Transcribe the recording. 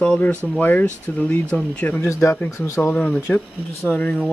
Solder some wires to the leads on the chip. I'm just dapping some solder on the chip. I'm just soldering a